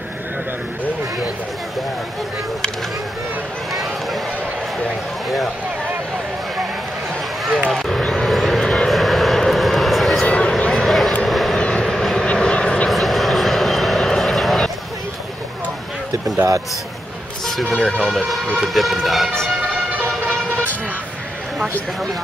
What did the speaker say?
Dippin' Dots. Souvenir helmet with the Dippin' Dots. Yeah. Watch the helmet.